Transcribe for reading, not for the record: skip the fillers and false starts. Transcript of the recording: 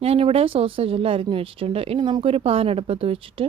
ഞാനിവിടെ സോസേജ് എല്ലാം അരിഞ്ഞു വെച്ചിട്ടുണ്ട്. ഇനി നമുക്കൊരു പാൻ അടുപ്പത്ത് വെച്ചിട്ട്